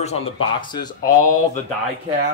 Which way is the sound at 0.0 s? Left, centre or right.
Centre.